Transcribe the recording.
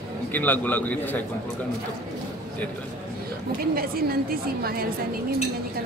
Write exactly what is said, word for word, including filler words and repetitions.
Mungkin lagu-lagu itu saya kumpulkan untuk jadi lagu. Mungkin nggak sih nanti si Maher Zain ini menyanyikan